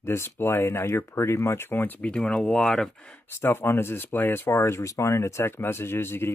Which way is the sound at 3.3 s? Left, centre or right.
Left.